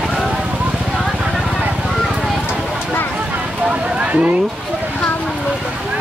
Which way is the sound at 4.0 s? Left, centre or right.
Right.